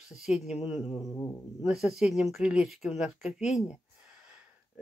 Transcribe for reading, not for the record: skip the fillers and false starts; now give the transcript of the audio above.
На соседнем крылечке у нас кофейня.